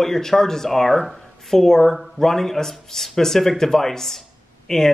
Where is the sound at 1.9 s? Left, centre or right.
Centre.